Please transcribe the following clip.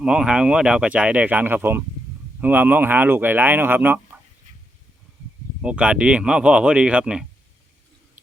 มองหางัวดาวกระจายได้กันครับผม คือว่ามองหาลูกไอ้ไม้เนาะครับเนาะ โอกาสดีมาพ่อพอดีครับนี่